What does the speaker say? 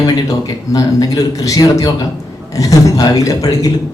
വേണ്ടിയിട്ട് ഓക്കെ, എന്നാൽ എന്തെങ്കിലും ഒരു കൃഷി നടത്തി നോക്കാം, ഭാവിയിൽ എപ്പോഴെങ്കിലും.